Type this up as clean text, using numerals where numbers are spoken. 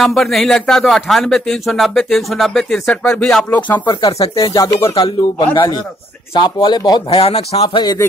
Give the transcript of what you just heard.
Number नहीं लगता तो 98 390 390 63 पर भी आप लोग संपर्क कर सकते हैं। जादूगर कल्लू बंगाली सांप वाले, बहुत भयानक सांप है। ये।